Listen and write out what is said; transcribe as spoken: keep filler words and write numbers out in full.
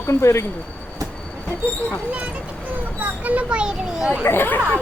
போயிருக்கீங்க. பொக்கன்னு போயிருவீங்க.